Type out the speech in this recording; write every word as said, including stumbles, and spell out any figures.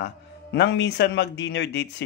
Nang minsan mag-dinner date sila.